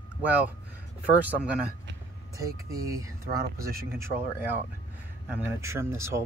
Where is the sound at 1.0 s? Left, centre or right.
Centre.